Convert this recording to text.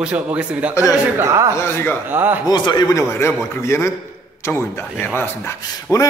모셔보겠습니다. 안녕하십니까. 안녕하십니까. 몬스터 1분 영어의 레몬, 그리고 얘는 정국입니다. 예, 반갑습니다. 오늘.